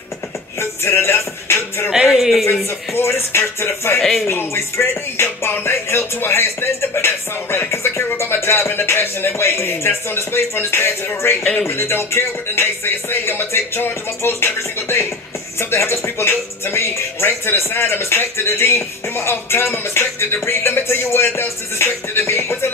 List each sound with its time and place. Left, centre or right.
0.6 s music: left
2.0 s speech: centre
2.9 s music: left
4.0 s speech: centre
4.3 s music: left